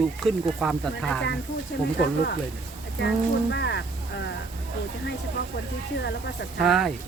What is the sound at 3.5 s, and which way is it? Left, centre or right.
Speech, left.